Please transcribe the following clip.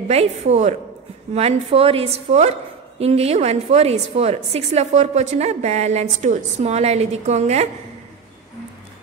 By 4. 1 4 is 4. இங்கேயும் 1 4 is 4. 6ல் 4 போச்சுன்னா balance 2. ஸ்மாலாக எழுதிக்கோங்க.